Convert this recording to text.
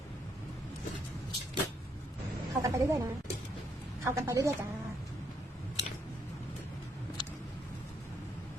เข้ากันไปเรื่อยๆนะ เข้ากันไปเรื่อยๆจ้า